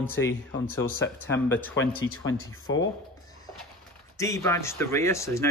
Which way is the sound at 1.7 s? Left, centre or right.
Left.